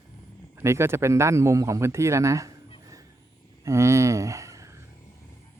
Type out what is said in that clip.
อันนี้ก็จะเป็นด้านมุมของพื้นที่แล้วนะ นี่